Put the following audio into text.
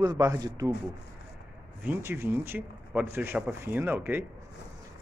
Duas barras de tubo 20-20, pode ser chapa fina, ok?